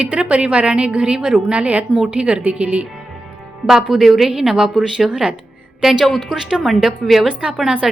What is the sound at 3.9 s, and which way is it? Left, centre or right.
Speech, centre.